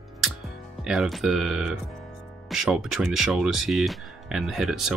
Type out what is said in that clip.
Out of the shoulder, between the shoulders here and the head itself.